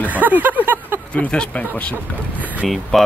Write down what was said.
Którym też pękła szybka. I.